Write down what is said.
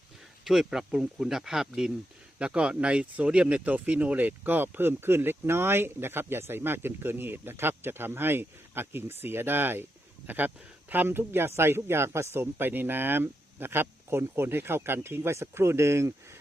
ช่วยปรับปรุงคุณภาพดิน แล้วก็ในโซเดียมไนโตรฟีโนเลตก็เพิ่มขึ้นเล็กน้อยนะครับ อย่าใส่มากจนเกินเหตุนะครับ จะทำให้กิ่งเสียได้นะครับทำทุกอย่างใส่ทุกอย่างผสมไปในน้ำนะครับ คนๆให้เข้ากันทิ้งไว้สักครู่หนึ่ง